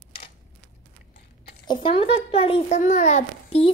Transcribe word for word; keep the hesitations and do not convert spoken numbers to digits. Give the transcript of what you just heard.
Estamos actualizando la pista.